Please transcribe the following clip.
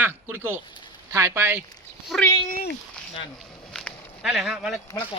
อ่ะกุริโกะถ่ายไปฟริงนั่น นั่นแหละฮะมะละกอ